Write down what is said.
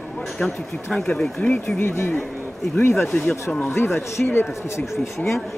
Quand tu trinques avec lui, tu lui dis, et lui il va te dire sûrement Viva Chile, parce qu'il sait que je suis chilien.